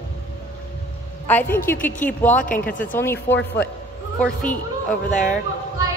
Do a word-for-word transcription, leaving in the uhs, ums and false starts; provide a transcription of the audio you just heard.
I think you could keep walking because it's only four foot, four feet over there.